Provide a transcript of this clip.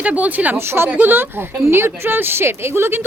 এটা বলছিলাম সবগুলো নিউট্রাল শেড, এগুলো কিন্তু।